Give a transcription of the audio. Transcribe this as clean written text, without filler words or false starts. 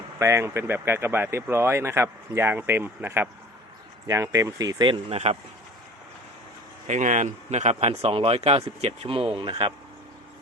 แปลงเป็นแบบกากบาทเรียบร้อยนะครับ ยางเต็มนะครับ ยางเต็ม 4 เส้นนะครับ ใช้งานนะครับ1,297 ชั่วโมงนะครับ